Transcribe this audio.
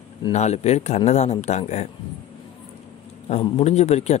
4 பேருக்கு அன்னதானம் தாங்க. முடிஞ்ச வரைக்கும்.